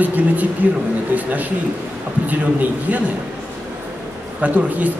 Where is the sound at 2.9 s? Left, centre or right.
Right.